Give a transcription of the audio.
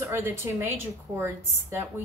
Are the two major chords that we